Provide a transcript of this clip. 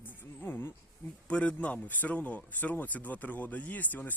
Ну, перед нами все равно ці 2-3 года є, і вони.